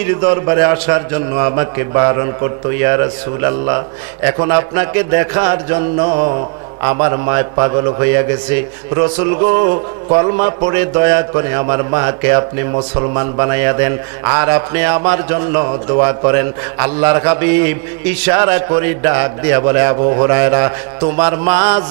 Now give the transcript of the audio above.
দরবারে আসার জন্য আমাকে বারণ করতো, ইয়া রাসূলুল্লাহ, এখন আপনাকে দেখার জন্য আমার মায় পাগল হইয়া গেছে। রসুল গো, কলমা পড়ে দয়া করে আমার মাকে আপনি মুসলমান বানাইয়া দেন, আর আপনি আমার জন্য দোয়া করেন। আল্লাহর হাবিব ইশারা করে ডাক দিয়া বলে, আবু হুরায়রা, তোমার মা।